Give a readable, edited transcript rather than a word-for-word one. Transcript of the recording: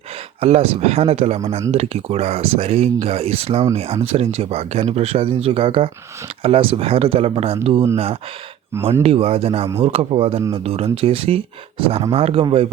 అల్లా సుబ్హానహు తఆలా మనందరికీ కూడా సరిగ్గా ఇస్లాంని అనుసరించే భాగ్యాన్ని ప్రసాదించుగాక. అల్లా సుబ్హానహు తఆలా మన అందు ఉన్న మొండి వాదన, మూర్ఖపు వాదనను దూరం చేసి సన్మార్గం వైపు.